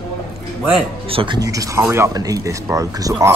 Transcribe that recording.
Where? So can you just hurry up and eat this, bro? Because